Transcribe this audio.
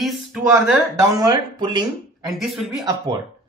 These two are the downward pulling and this will be upward.